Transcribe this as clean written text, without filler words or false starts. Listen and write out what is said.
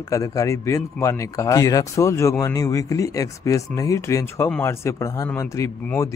अधिकारी वीरेंद्र कुमार ने कहा कि रक्सौल जोगबनी वीकली एक्सप्रेस नई ट्रेन 6 मार्च से प्रधानमंत्री मोदी।